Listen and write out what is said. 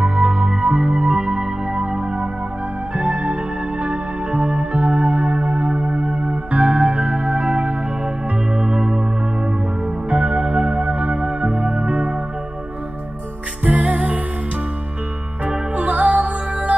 그대 머물러.